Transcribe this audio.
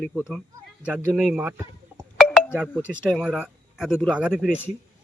প্রথম, যার জন্য এই মাঠ, যার প্রচেষ্টায় আমরা এত দূর আগাতে পেরেছি।